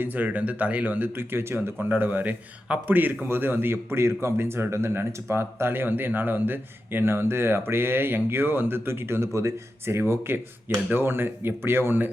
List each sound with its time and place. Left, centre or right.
0.0 s speech: right